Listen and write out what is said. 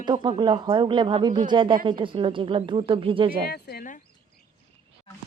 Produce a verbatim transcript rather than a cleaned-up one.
তোকমাগুলো হয় ওগুলো ভাবি ভিজায় দেখাইতেছিল যেগুলো দ্রুত ভিজে যায়। আছে না।